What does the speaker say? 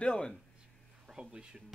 Dylan. Probably shouldn't.